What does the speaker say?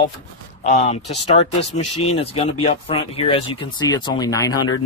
To start this machine, it's going to be up front here. As you can see, it's only 900.